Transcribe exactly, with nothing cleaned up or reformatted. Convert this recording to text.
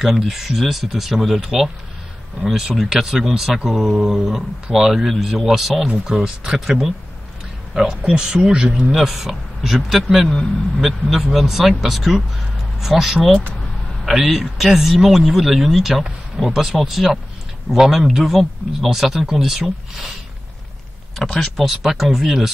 Quand même des fusées, cette Tesla Model trois. On est sur du quatre secondes cinq au, pour arriver du zéro à cent, donc euh, c'est très très bon. Alors conso, j'ai mis neuf. Je vais peut-être même mettre neuf virgule vingt-cinq parce que franchement, elle est quasiment au niveau de la Ioniq, hein. On va pas se mentir, voire même devant dans certaines conditions. Après, je pense pas qu'en ville, elle